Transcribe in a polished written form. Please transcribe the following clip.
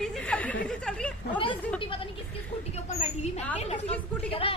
Busy चल रही है और स्कूटी पता नहीं किसकी स्कूटी के ऊपर बैठी हुई, मैं किसी की स्कूटी के ऊपर।